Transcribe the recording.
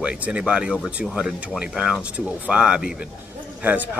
Weights. Anybody over 220 pounds, 205 even, has